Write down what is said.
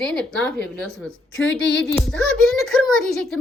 Zeynep ne yapıyor biliyorsunuz? Köyde yediğimiz... Ha birini kırma diyecektim.